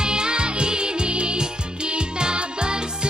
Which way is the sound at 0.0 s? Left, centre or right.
Right.